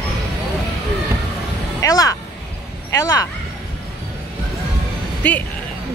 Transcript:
Ella, Ella. Ты.